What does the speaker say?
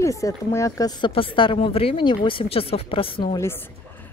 Это мы, оказывается, по старому времени 8 часов проснулись.